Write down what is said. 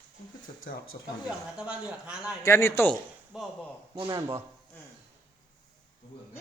มันคือสะท้อน กระเบื้องนะแต่ว่าเลือกหาลาย แกรนิโต บ่บ่ บ่แม่นบ่ อืม